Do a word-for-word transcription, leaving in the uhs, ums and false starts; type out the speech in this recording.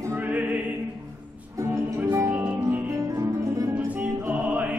Brain, to, to me, to deny.